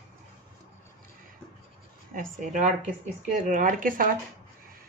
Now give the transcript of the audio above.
ऐसे राड के, इसके राड के साथ।